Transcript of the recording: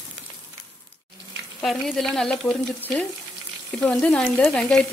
பாருங்க, இதெல்லாம் நல்லா பொரிஞ்சிருச்சு. இப்போ வந்து நான் இந்த வெங்காயத்தை